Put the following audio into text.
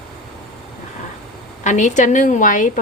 นะคะ อันนี้จะนึ่งไว้